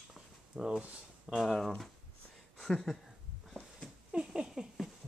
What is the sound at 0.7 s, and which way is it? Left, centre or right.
Speech, centre.